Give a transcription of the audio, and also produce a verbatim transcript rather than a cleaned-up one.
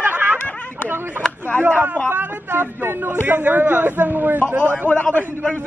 Kala mo, Bakit after nung isang word yung isang word? Oo, wala ka ba hindi ko alam.